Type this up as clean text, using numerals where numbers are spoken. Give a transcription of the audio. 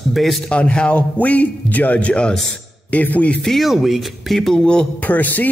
Based on how we judge us. If we feel weak, people will perceive.